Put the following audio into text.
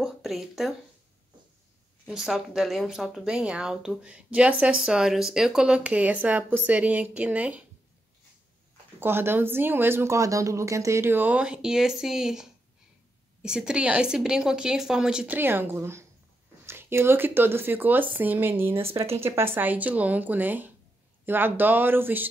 Cor preta. O salto dela é um salto bem alto. De acessórios, eu coloquei essa pulseirinha aqui, né? Cordãozinho, o mesmo cordão do look anterior. E esse brinco aqui em forma de triângulo. E o look todo ficou assim, meninas. Pra quem quer passar aí de longo, né? Eu adoro vestido.